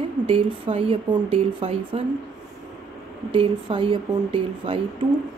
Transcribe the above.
Del phi upon del y one, del phi upon del y two.